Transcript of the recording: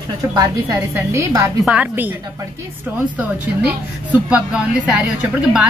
వచ్చి బార్బీ శారీస్ అండి. బార్బీ. వచ్చేటప్పటికి స్టోన్స్ తో వచ్చింది. సూపర్ గా ఉంది శారీ వచ్చేప్పటికి.